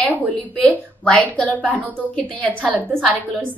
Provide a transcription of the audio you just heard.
होली पे white colour पहनो तो कितने अच्छा लगता है, सारे कलर्स।